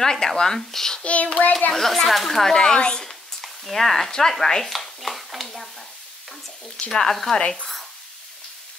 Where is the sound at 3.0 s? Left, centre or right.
Centre.